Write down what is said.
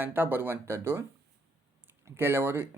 ಅಂತ ಬರುವಂಥದ್ದು. ಕೆಲವರು.